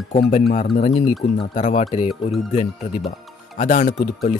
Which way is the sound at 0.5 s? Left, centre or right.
Left.